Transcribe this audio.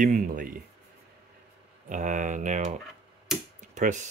Now press